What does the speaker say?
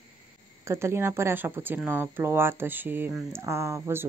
Cătălina părea așa puțin plouată și a văzut.